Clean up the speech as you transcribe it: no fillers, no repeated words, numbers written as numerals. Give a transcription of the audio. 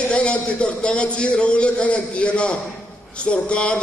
Kan han ti tak tak a, ching ro le kan han ti anga sorkar.